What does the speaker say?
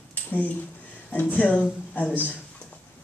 Me until I was.